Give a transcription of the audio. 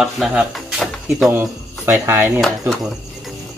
นะครับ ที่ตรงไฟท้ายนี่นะทุกคน